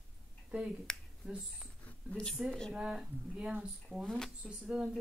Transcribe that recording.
Taigi, visi yra vienas kūnas, susidedantis.